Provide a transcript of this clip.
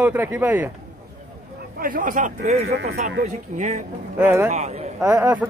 Outra aqui, Bahia. Faz umas a 3, outras a 2,500. É, né? Essa.